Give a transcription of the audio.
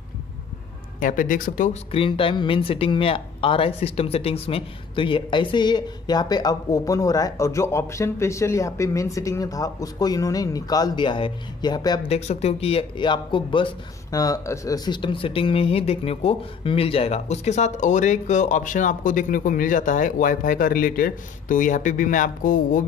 यहाँ पे देख सकते हो screen time main setting में आ रहा है सिस्टम सेटिंग्स में। तो ये ऐसे ही यहाँ पे अब ओपन हो रहा है और जो ऑप्शन स्पेशल यहाँ पे मेन सेटिंग में था उसको इन्होंने निकाल दिया है। यहाँ पे आप देख सकते हो कि ये आपको बस सिस्टम सेटिंग में ही देखने को मिल जाएगा। उसके साथ और एक ऑप्शन आपको देखने को मिल जाता है वाईफाई का रिलेटेड, तो यहाँ पे भी मैं आपको वो